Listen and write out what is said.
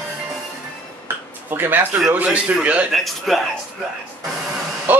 Fucking Master Roshi's too good. Next battle. Oh.